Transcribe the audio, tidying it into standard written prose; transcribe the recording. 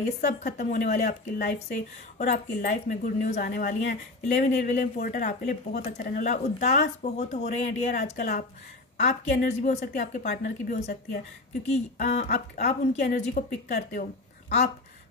ये सब खत्म होने वाले हैं आपकी लाइफ से और आपकी लाइफ में गुड न्यूज़ आने वाली हैं। 11 11 पोर्टल आपके लिए बहुत अच्छा रहने वाला। उदास बहुत हो रहे हैं डियर आजकल आप, आपकी एनर्जी भी हो सकती है, आपके पार्टनर की भी हो सकती है, क्योंकि आप उनकी एनर्जी को पिक करते हो। आप।